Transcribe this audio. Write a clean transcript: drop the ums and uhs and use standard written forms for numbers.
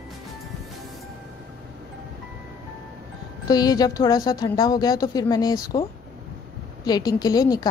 तो ये जब थोड़ा सा ठंडा हो गया तो फिर मैंने इसको प्लेटिंग के लिए निकाल।